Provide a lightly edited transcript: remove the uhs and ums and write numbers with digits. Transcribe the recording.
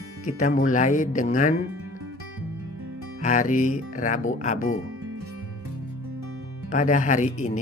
Kita mulai dengan hari Rabu Abu. Pada hari ini